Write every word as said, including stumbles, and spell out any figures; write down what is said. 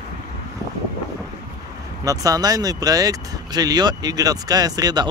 Национальный проект «Жилье и городская среда».